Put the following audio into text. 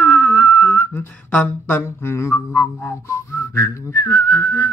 빰빰.